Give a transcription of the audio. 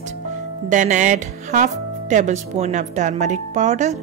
Then add half tablespoon of turmeric powder.